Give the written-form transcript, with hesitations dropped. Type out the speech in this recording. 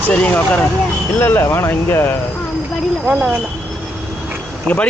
சரி, இங்கே உட்காருங்க. இல்லை இல்லை, வேணாம், இங்கே. வேண்டாம் வேண்டாம். இங்கே படி.